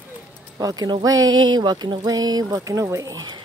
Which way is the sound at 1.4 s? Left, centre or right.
Right.